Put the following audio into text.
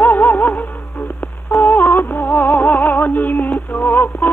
어머님.